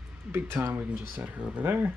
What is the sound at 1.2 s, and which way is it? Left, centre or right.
Speech, right.